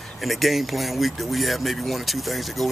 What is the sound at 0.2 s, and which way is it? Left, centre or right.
Speech, centre.